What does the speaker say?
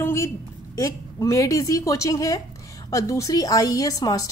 एक made easy coaching है और दूसरी IES master.